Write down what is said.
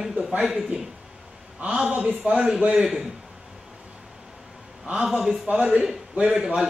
To fight with him, half of his power will go away to him. Half of his power will go away to Vali.